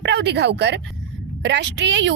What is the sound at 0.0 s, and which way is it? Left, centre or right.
A woman's voice, right.